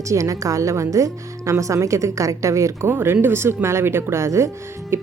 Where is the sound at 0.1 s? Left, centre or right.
Right.